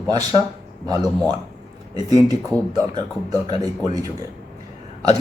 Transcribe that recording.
বাসা, ভালো মন, এই তিনটি খুব দরকার, খুব দরকার এই কলিযুগে। আজকে।